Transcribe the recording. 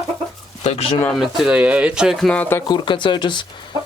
Także mamy tyle jajeczek, no a ta kurka cały czas.